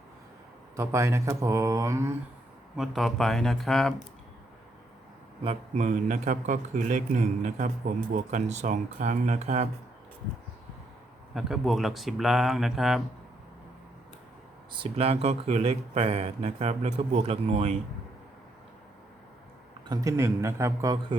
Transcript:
ต่อไปนะครับผม งวดต่อไปนะครับ หลักหมื่นนะครับก็คือเลข1นะครับผมบวกกัน2ครั้งนะครับ แล้วก็บวกหลัก10ล่างนะครับ10ล่างก็คือเลข8นะครับแล้วก็บวกหลักหน่วย ครั้งที่1นะครับก็คือ